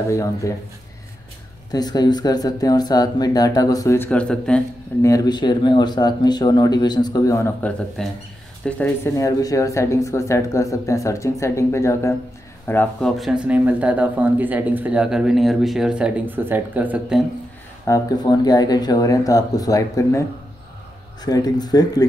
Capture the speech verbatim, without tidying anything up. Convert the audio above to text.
On पे, तो इसका यूज़ कर सकते हैं। और साथ में डाटा को स्विच कर सकते हैं near B share में, और साथ में शो नोटिफिकेशंस को भी ऑन ऑफ कर सकते हैं। तो इस तरीके से near B share settings को सेट कर सकते हैं सर्चिंग सेटिंग पे जाकर। और आपको ऑप्शंस नहीं मिलता है तो आप फ़ोन की सेटिंग्स पे जाकर भी near B share settings को सेट कर सकते हैं। आपके फ़ोन के आइकन शो हो रहे हैं तो आपको स्वाइप करना है, सेटिंग्स पे क्लिक।